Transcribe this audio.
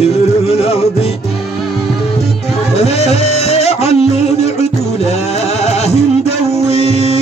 نرضي عنو العدولاه مدوي.